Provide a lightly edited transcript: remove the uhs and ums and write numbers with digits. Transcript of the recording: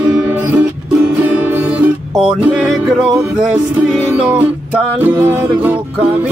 Oh negro destino, tan largo camino.